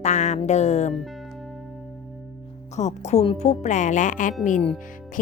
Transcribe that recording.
ตามเดิม ขอบคุณผู้แปลและแอดมิน